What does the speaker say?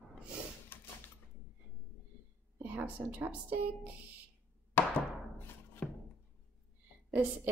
I have some chapstick. This